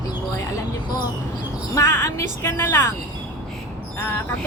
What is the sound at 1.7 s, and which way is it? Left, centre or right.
Speech, left.